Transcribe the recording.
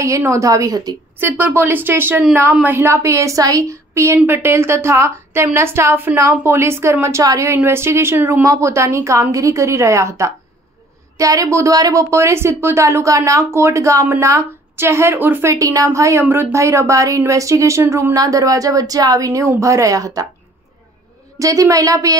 નોંધાવી હતી. સિદ્ધપુર પોલીસ સ્ટેશનના મહિલા પીએસઆઈ પીએન પટેલ તથા તેમના સ્ટાફના પોલીસ કર્મચારીઓ ઇન્વેસ્ટિગેશન રૂમમાં પોતાની કામગીરી કરી રહ્યા હતા, ત્યારે બુધવારે બપોરે સિદ્ધપુર તાલુકાના કોટ ગામના ચહેર ઉર્ફે ટીનાભાઈ અમૃતભાઈ રબારી ઇન્વેસ્ટિગેશન રૂમના દરવાજા વચ્ચે આવીને ઊભા રહ્યા હતા, જેથી મહિલા